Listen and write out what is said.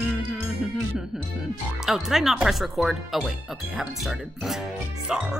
Oh, did I not press record? Oh wait, okay, I haven't started. Sorry.